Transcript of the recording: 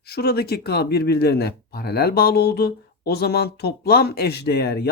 Şuradaki K birbirlerine paralel bağlı oldu. O zaman toplam eşdeğer.